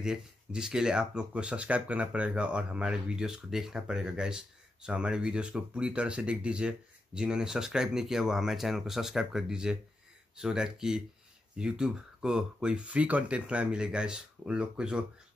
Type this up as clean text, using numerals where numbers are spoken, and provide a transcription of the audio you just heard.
जिसके लिए आप लोग को सब्सक्राइब करना पड़ेगा और हमारे वीडियोस को देखना पड़ेगा गाइस। सो हमारे वीडियोस को पूरी तरह से देख दीजिए। जिन्होंने सब्सक्राइब नहीं किया वो हमारे चैनल को सब्सक्राइब कर दीजिए, सो that कि यूट्यूब को कोई फ्री कंटेंट ना मिले गाइस। उन लोग को जो।